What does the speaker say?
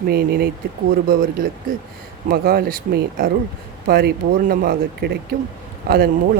நினைத்து கூறுபவர்களுக்கு மகாலட்சுமியின் அருள் பரிபூர்ணமாக கிடைக்கும். அதன் மூலம்.